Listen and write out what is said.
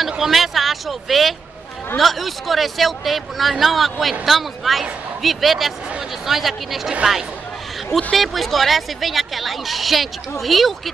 Quando começa a chover, escurecer o tempo, nós não aguentamos mais viver dessas condições aqui neste bairro. O tempo escurece e vem aquela enchente. O rio que